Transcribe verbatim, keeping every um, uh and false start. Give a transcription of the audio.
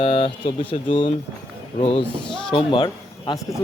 চব্বিশে জুন রোজ সোমবার। আজকে।